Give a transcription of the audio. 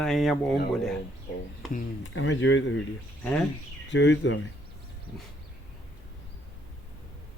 અહીંયા ઓમ બોલ્યા. અમે જોયું તો વિડીયો. હે? જોયું તો અમે.